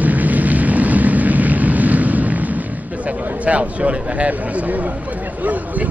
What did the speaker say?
You can tell, surely, at the hairpin or something.